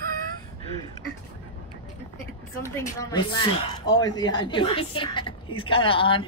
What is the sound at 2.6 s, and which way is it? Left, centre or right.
A woman's voice, centre.